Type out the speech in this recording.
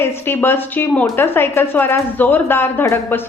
ST बसची motorcycle स्वारास जोरदार धडक बसून.